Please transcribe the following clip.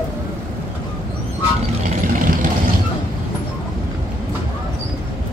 (no speech)